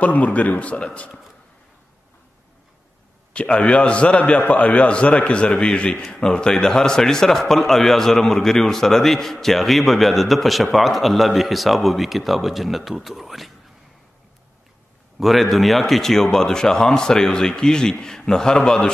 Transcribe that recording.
خپل ملګري ورسره دي چې 70,000 بیا په 70,000 کې ضربیږي، نو ورته د هر سړي سره خپل 70,000 ملګري ورسره دي چې هغې به بیا د ده په شفاعت الله بې حساب او بې کتابه جنتو ته ورولي. ګوره دنیا کې چې یو بادشاهان سره یو ځای کیږي، نو هر بادشاه.